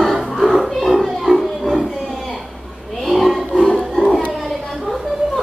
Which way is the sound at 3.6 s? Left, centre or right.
Centre.